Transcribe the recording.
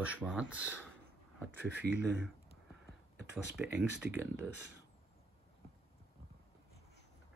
Schwarz hat für viele etwas Beängstigendes.